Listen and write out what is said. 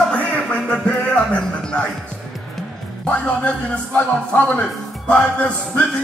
Him in the day and in the night. By your name in his life and family by the speaking.